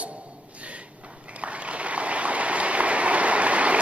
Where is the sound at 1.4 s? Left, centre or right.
Right.